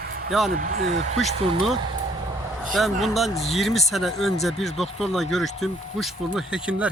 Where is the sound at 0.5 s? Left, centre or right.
Right.